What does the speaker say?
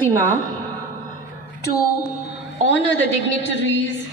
To honor the dignitaries.